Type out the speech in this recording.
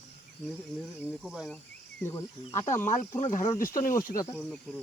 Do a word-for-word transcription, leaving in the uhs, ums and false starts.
नि- नि- निकोप आहे ना. निघून आता माल पूर्ण झाडावर दिसतो ना व्यवस्थित आता? पूर्ण पूर्ण.